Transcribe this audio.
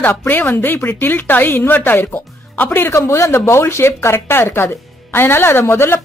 அது அப்படியே வந்து இப்படி டில்ட் ஆகி இன்வெர்ட் ஆயிருக்கும். அப்படி இருக்கும்போது அந்த பவுல் ஷேப் கரெக்டா இருக்காது. அதனால அதை முதல்ல.